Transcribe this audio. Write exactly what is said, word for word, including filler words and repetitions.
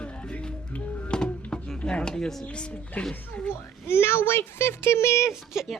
হ্যাঁ, ঠিক আছে। Now wait fifteen minutes to.